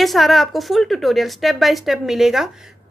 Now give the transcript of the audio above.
ये सारा आपको full tutorial step by step मिलेगा।